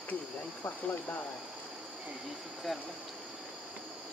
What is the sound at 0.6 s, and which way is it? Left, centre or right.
Speech, left.